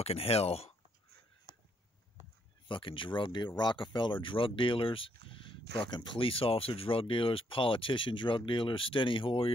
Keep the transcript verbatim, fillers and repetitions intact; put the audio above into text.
Fucking hell. Fucking drug deal, Rockefeller drug dealers, fucking police officer drug dealers, politician drug dealers, Steny Hoyer.